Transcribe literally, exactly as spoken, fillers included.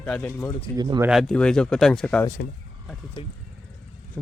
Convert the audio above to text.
આજે મોડું થઈ ગયું. અમારે હાથી ભાઈ જો પતંગ ચકાવે છે ને. આથી થઈ.